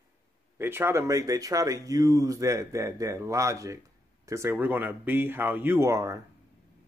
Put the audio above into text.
They try to use that logic to say we're going to be how you are.